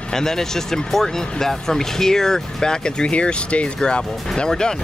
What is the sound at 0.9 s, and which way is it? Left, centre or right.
Speech, centre.